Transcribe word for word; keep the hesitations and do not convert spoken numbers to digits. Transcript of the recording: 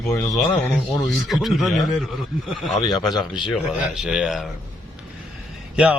Boynuz var ama onu, onu ürkütür ya. Onda neler var onda. Abi yapacak bir şey yok ona şey ya. Ya.